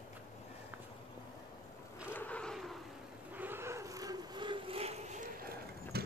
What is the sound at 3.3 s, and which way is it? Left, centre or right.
Vehicle, centre.